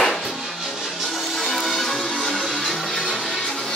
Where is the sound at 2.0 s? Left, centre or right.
Centre.